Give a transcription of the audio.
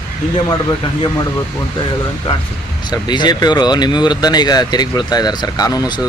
ಹಿಂಗೆ ಮಾಡಬೇಕು, ಹಾಗೆ ಮಾಡಬೇಕು ಅಂತ ಹೇಳ್ದಂಗೆ ಕಾಣಿಸುತ್ತೆ. ಸರ್, ಬಿಜೆಪಿಯವರು ನಿಮ್ಮ ವಿರುದ್ಧನೇ ಈಗ ತಿರುಗಿ ಬೀಳ್ತಾ ಇದ್ದಾರೆ ಸರ್, ಕಾನೂನು.